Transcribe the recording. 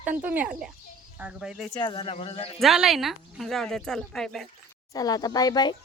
आणि तुम्ही आल्या. अगं बाई, लय चहा झाला, बरं झालं. झालाय ना, जाऊ द्या, चला बाय बाय. चला आता बाय बाय.